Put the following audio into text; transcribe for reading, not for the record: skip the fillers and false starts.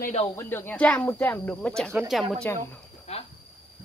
Đây đầu vẫn được nha. Chạm một chạm được mà chả con chạm một chạm. Hả?